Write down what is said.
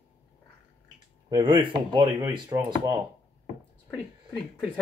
They're very full body, very strong as well. It's pretty, pretty, pretty.